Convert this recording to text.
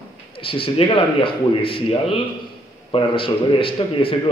Si se llega a la vía judicial para resolver esto, quiere decir que